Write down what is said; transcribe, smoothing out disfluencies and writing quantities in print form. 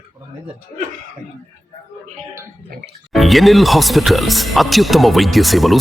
అనేది జరిగింది. NL hospitals అత్యుత్తమ వైద్య సేవలు.